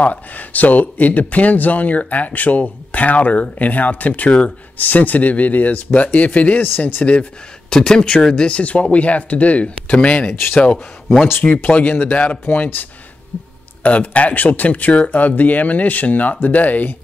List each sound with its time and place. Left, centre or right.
0.0 s speech: left
7.7 s speech: centre
10.3 s speech: left
11.4 s speech: left
12.4 s speech: left
13.8 s speech: left